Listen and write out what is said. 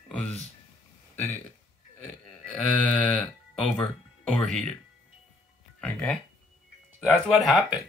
Was overheated. Okay, so that's what happened.